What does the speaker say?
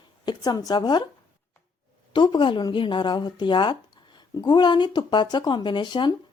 एक चमचाभर तूप घालून घेणार आहोत. यात गूळ आणि तुपाचं कॉम्बिनेशन.